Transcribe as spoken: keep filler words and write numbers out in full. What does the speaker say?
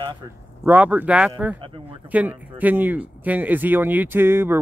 Dafford. Robert Dapper? Yeah, I've been working can for him for can you can is he on YouTube or?